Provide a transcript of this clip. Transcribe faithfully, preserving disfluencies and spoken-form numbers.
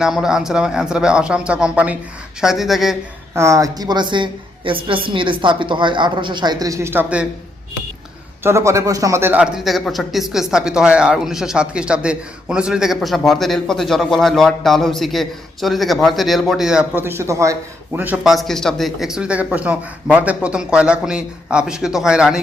নাম হলো? আনসার হবে অ্যান্সার হবে আসাম চা কোম্পানি। সাঁত্রিশ থেকে কী বলেছে? এক্সপ্রেস মিল স্থাপিত হয় আঠারোশো সাঁত্রিশ খ্রিস্টাব্দে। চলো, পরের প্রশ্ন আমাদের আটত্রিশ থেকে প্রশ্ন, টিস্কো স্থাপিত হয় আর উনিশশো সাত খ্রিস্টাব্দে। উনচল্লিশ থেকে প্রশ্ন, ভারতের রেলপথের জনক বলা হয় লর্ড ডালহৌসিকে। চল্লিশ থেকে ভারতের রেল বোর্ড প্রতিষ্ঠিত হয় উনিশশো পাঁচ খ্রিস্টাব্দে। একচল্লিশ থেকে প্রশ্ন, ভারতের প্রথম কয়লা খনি আবিষ্কৃত হয় রানী।